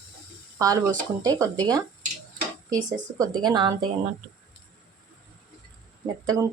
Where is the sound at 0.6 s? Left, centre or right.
Centre.